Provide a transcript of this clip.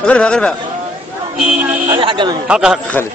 غرفة غرفة. هذه حق من؟ حقه حق خلي.